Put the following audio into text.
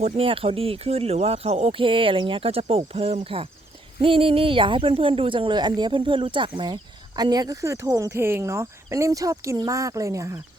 ตเนี่ยเขาดีขึ้นหรือว่าเขาโอเคอะไรเงี้ยก็จะปลูกเพิ่มค่ะ นี่นี่นี่อยากให้เพื่อนๆดูจังเลย อันเนี้ยเพื่อนๆรู้จักไหมอันเนี้ยก็คือโทงเทงเนาะแม่นิ่มชอบกินมากเลยเนี่ยค่ะ